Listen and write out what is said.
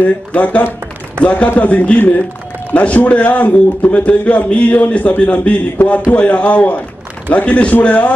Za kata zingine, na shule yangu tumetengewa milioni 72 kwa hatua ya awali, lakini shule yangu.